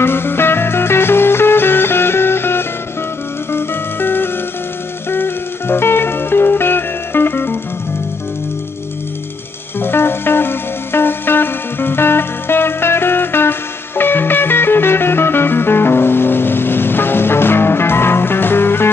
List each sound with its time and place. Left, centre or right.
0.0 s music: left
9.8 s music: left